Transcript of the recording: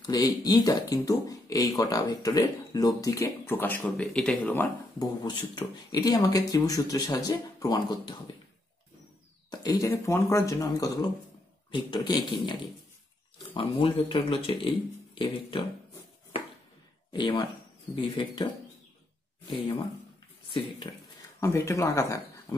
তাহলে এই ইটা কিন্তু এই কটা ভেক্টরের লব্ধিকে প্রকাশ করবে। এটাই হলো আমার বহুভুজ সূত্র। এটাই আমাকে ত্রিভুজ সূত্রের সাহায্যে প্রমাণ করতে হবে। তা এইটাকে প্রমাণ করার জন্য আমি কতগুলো ভেক্টরকে এঁকে নিই আগে। আমার মূল ভেক্টরগুলো হচ্ছে এই এ ভেক্টর, এই আমার বি ভেক্টর, এই আমার সি ভেক্টর। আমার ভেক্টরগুলো আঁকা থাক। আমি